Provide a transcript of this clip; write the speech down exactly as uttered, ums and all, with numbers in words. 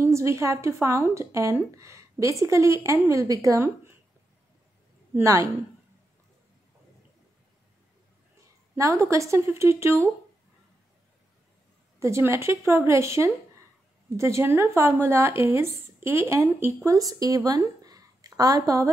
Means we have to find n. Basically n will become nine. Now the question fifty-two, the geometric progression. The general formula is A n equals A one r power.